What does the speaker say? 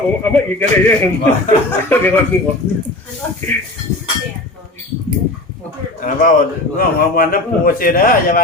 เอามาอีกก็ได้เด้อ เดี๋ยวก่อน เว้าหัวม่วนนำปู่ซื่อเด้อ อย่าว่